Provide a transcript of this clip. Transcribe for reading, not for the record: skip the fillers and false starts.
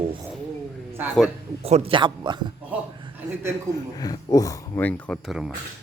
โคตรโคตรยับอ่ะ อ๋อ อันนี้เต้นคุม โอ้แม่งโคตรทรมาน